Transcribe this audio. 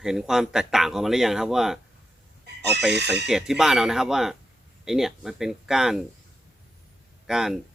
เห็นความแตกต่างของมันหรือยังครับว่า เอาไปสังเกตที่บ้านเอานะครับว่าไอเนี่ยมันเป็นก้าน